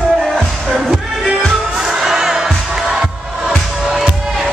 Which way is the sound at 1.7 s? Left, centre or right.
Centre.